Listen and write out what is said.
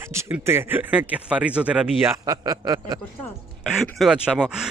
Gente che fa risoterapia. È importante. Noi facciamo